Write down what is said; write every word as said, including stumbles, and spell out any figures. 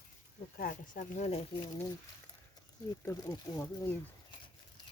ลูกค้าก็สั่งเท่าไหร่พี่น้องนึง มีต้นอวบๆเลยนี่